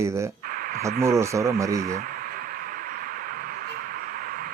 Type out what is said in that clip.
ಇದೆ, 13,500 ಮರಿಗೆ.